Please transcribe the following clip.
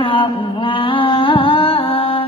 Học.